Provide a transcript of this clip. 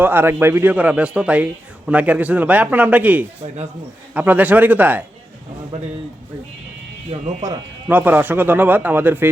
আর এক ভাই ভিডিও করা ব্যস্ত, তাই ওনাকে আর কিছু দিলাম। ভাই, আপনার নামটা কি? ভাই নাজমুল। আপনার দেশের বাড়ি কোথায়? আমার বাড়ি ভাই নোপাড়া। নপাড়া। অসংখ্য ধন্যবাদ আমাদের।